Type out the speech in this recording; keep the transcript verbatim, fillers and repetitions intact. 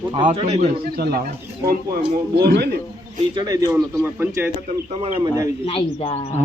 હા, તો બસ ચલાવે. પંપ બોર હોય ને એ ચડાવી દેવાનો. તમારે પંચાયત તમારામાં જ આવી જાય. નાઈ જા.